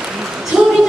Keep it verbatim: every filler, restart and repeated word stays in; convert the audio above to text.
Tony.